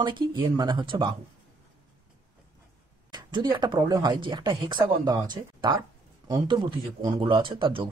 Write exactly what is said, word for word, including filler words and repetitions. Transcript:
মানে কি? এন মানে হচ্ছে বাহু। যদি একটা প্রবলেম হয় যে একটা হেক্সাগন দেওয়া আছে, তার অন্তর্বর্তী যে কোণগুলো আছে তার যোগ।